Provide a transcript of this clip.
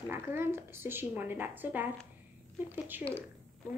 Macaroons, so she wanted that so bad. You put your